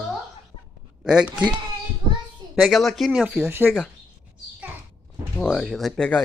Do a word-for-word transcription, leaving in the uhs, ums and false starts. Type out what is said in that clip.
É, que... Pega ela aqui, minha filha, chega. Olha, vai pegar.